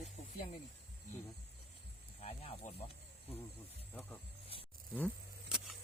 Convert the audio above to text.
ปลูกเฟี้ยงเลยนี่ ขาเงาพ่นบ่ แล้วก็ หืม